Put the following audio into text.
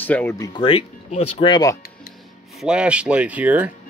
That would be great. Let's grab a flashlight here.